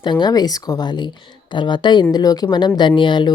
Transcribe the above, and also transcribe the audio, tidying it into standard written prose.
వేసుకోవాలి. తర్వాత ఇందులోకి మనం ధనియాలు.